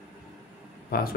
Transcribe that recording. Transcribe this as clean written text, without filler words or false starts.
Password.